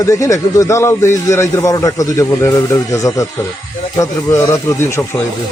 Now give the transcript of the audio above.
দেখি না, কিন্তু দালাল দেখি যে রাতের 12টা 1টা 2টা পর্যন্ত এরা যাতায়াত করে, রাত্র দিন সবসময়।